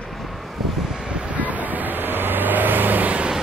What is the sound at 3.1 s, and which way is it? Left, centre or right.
Vehicle, right.